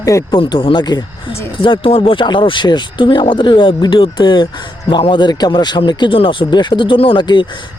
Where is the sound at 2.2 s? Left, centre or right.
Left.